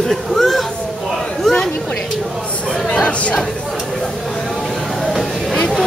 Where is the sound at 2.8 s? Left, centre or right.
Left.